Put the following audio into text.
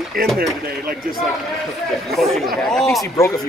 In there today, like just like poking and hacking. I think she broke a few.